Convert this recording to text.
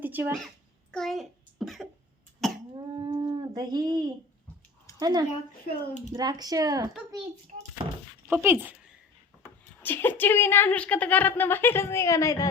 तिची वा दही है ना, द्राक्ष, पपीज. चिवी ना अनुष्का तर घरात बाहेरच निघा नाही.